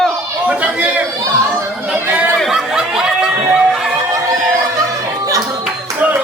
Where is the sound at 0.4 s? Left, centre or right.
Right.